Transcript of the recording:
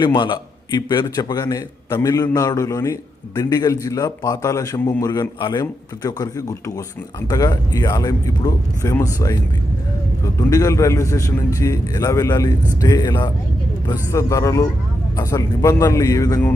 మాల ఈ పేరు చెప్పగానే తమిళనాడులోని దిండిగల్ జిల్లా పాతాళ శంభు మురుగన్ ఆలయం ప్రతి ఒక్కరికి గుర్తుకు వస్తుంది. అంతగా ఈ ఆలయం ఇప్పుడు ఫేమస్ అయింది. So Dundigal railway station నుంచి ఎలా వెళ్ళాలి, స్టే ఎలా, ప్రస్తుత ధరలు, అసలు నిబంధనలు ఏ విధంగా